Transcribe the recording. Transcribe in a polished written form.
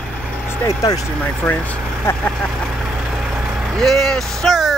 Stay thirsty, my friends. Yes, sir.